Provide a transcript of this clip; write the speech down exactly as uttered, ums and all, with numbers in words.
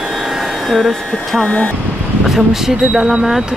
E ora aspettiamo. Siamo uscite dalla metro.